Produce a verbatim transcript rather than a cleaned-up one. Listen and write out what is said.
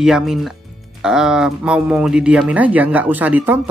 Diamin, uh, mau mau didiamin aja, nggak usah ditonton.